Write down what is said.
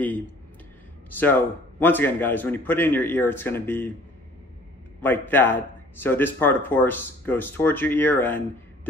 So once again, guys, when you put it in your ear, it's going to be like that. So this part, of course, goes towards your ear and